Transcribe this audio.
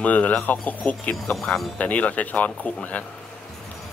มือแล้วเขาคลุกกินคำๆแต่นี่เราใช้ช้อนคลุกนะฮะ